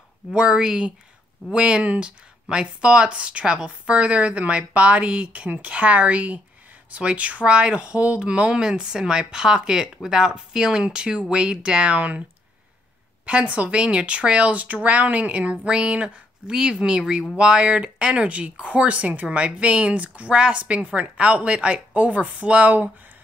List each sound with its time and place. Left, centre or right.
0.3 s speech: centre
13.2 s speech: right
14.5 s speech: right